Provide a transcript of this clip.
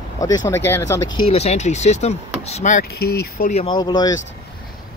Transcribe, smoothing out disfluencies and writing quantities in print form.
Oh, this one again, it's on the keyless entry system. Smart key, fully immobilized.